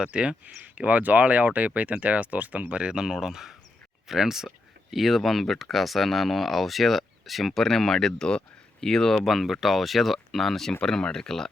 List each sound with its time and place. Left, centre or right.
0.0 s speech: right
0.4 s speech: right
3.0 s speech: centre
9.2 s speech: centre
10.8 s speech: left